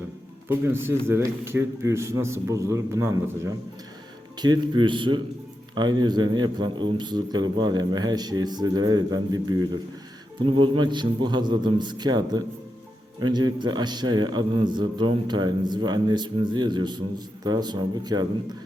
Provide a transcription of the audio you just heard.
Bugün sizlere kilit büyüsü nasıl bozulur bunu anlatacağım. Kilit büyüsü aile üzerine yapılan olumsuzlukları bağlayan ve her şeyi size delalet eden bir büyüdür. Bunu bozmak için bu hazırladığımız kağıdı öncelikle aşağıya adınızı, doğum tarihinizi ve anne isminizi yazıyorsunuz. Daha sonra bu kağıdın